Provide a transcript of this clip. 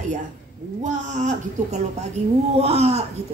Ya, wah gitu kalau pagi, wah gitu.